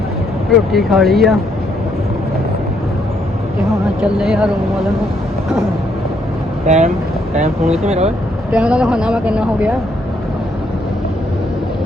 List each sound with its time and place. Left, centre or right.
0.7 s speech: centre
4.2 s speech: centre
6.7 s speech: right
8.5 s speech: centre